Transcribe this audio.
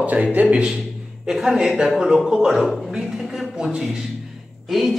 চাইতে বেশি। এখানে দেখো, লক্ষ্য করো, 20 থেকে 25 এই।